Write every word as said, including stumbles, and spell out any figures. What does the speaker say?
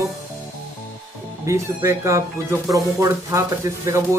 बीस रुपए का जो प्रोमो कोड था पच्चीस रुपए का वो।